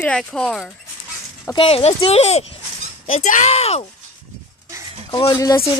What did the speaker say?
That car. Okay, let's do it. Let's go. Come on, dude, let's do